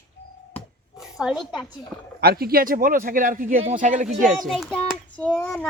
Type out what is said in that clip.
Solid আছে। আর কি কি আছে বলো সাইকেলে? আর কি কি আছে তোমার সাইকেলে? কি কি আছে? এটা চেন।